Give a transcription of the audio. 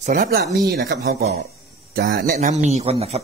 สำหรับลาบหมี่นะครับ เฮาก็จะแนะนำหมี่ก่อนนะครับ